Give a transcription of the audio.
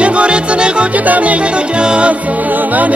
Enkoritsïni juchiti amiguetuchasïni, nani.